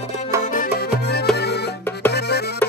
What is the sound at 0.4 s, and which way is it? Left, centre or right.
Music, left.